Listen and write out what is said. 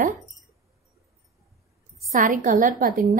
Sorry colour பார்த்தீங்கன்னா.